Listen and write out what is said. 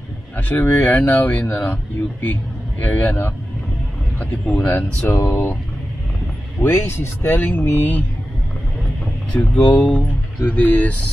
Actually, we are now in UP area, no? Katipunan. So Waze is telling me to go to this